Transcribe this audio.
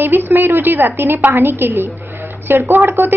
23 मे रोजी जातीने पाहणी केली. सिडको हडको.